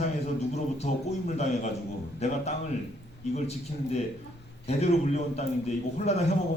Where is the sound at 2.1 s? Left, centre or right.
Left.